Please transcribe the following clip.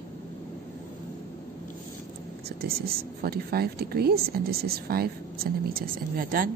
So this is 45 degrees and this is 5 centimeters, and we are done.